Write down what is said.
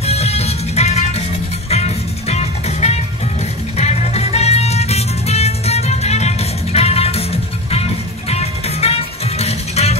(no speech)